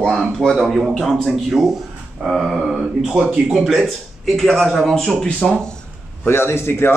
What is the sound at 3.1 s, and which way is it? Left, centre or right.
Speech, right.